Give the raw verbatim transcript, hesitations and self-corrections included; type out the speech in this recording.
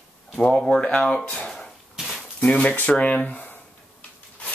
Wallboard out, new mixer in.